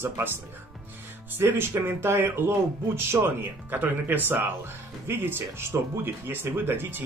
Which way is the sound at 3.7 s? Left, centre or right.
Right.